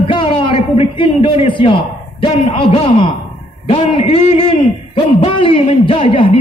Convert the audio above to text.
Negara Republik Indonesia dan agama, dan ingin kembali menjajah di